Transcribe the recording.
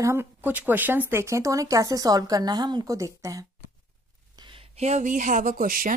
हम कुछ क्वेश्चंस देखें तो उन्हें कैसे सॉल्व करना है, हम उनको देखते हैं। Here we have a question.